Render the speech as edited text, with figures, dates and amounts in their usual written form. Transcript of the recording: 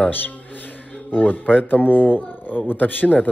Наш. Вот, поэтому вот община это.